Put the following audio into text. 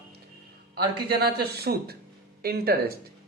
আর কি জানা আছে? সুদ, ইন্টারেস্ট।